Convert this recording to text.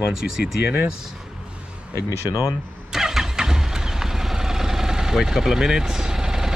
Once you see DNS, ignition on. Wait a couple of minutes.